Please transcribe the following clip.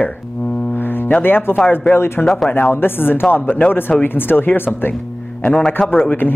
Now the amplifier is barely turned up right now and this isn't on, but notice how we can still hear something. And when I cover it, we can